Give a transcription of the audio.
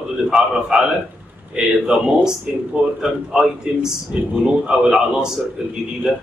نتعرف على the most important items، البنود أو العناصر الجديدة.